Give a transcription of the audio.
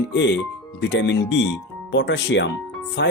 A, vitamin B, potassium,